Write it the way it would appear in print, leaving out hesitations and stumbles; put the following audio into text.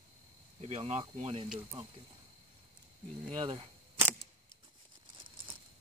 Maybe I'll knock one end of the pumpkin using the other.